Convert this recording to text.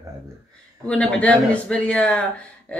وأنا بعدا بالنسبة ليا.